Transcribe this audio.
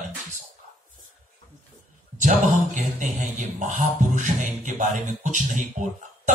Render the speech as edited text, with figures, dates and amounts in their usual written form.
इन चीजों का। जब हम कहते हैं ये महापुरुष हैं, इनके बारे में कुछ नहीं बोलना, तब।